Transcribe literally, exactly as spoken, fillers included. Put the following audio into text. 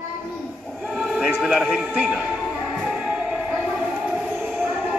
Desde la Argentina.